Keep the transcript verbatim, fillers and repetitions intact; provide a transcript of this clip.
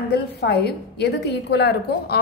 Angle five எதுக்கு ஈக்குவலாக இருக்கும்?